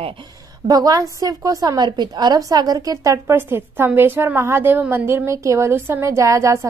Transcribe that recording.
है। भगवान शिव को समर्पित अरब सागर के तट पर स्थित स्तंभेश्वर महादेव मंदिर में केवल उस समय जाया जा सकता।